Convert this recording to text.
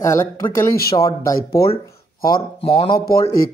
Electrically short dipole or monopole.